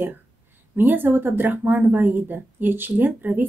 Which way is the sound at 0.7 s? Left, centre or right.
Right.